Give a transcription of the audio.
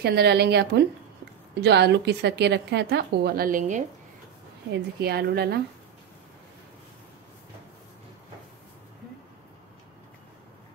इसके अंदर डालेंगे अपन जो आलू किसा के रखा था वो वाला लेंगे। ये देखिए आलू डाला।